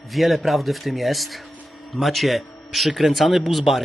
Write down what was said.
Wiele prawdy w tym jest. Macie przykręcane busbary.